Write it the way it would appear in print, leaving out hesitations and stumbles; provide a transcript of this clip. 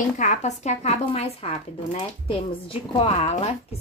Tem capas que acabam mais rápido, né? Temos de koala, que